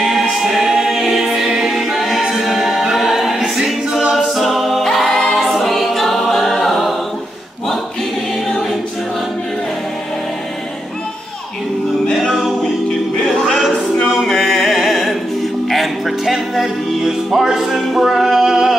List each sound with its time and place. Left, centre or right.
0.0 s music: centre
2.2 s a capella: centre
5.5 s choir: centre
12.2 s music: centre
13.7 s a capella: centre
14.1 s music: centre